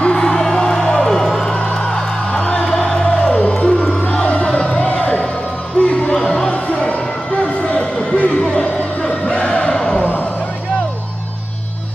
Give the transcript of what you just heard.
B-Boy Hunter versus the B-Boy Jabril. Here we go.